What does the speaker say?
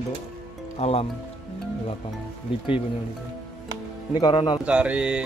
Untuk alam di lapangan. LIPI punya LIPI. Ini karena cari.